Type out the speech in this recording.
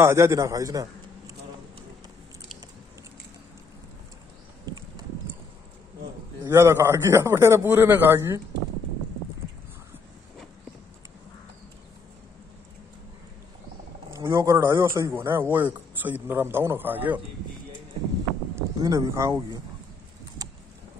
आ जाती ना खाई इसने। ज्यादा खा गया अपने ने पूरे ने खा गई। यो करड़ा यो सही कौन है, वो एक सही नरम था ना खा गया, इन्हें भी खाओगी।